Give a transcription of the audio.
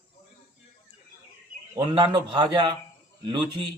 অন্যান্য ভাজা, লুচি।